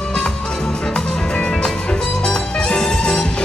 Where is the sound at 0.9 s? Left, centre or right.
Left.